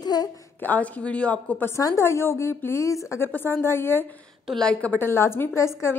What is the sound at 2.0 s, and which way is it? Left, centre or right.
A woman's voice, left.